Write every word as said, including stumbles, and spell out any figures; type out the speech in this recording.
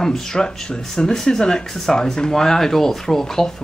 Stretch this, and this is an exercise in why I don't throw cloth.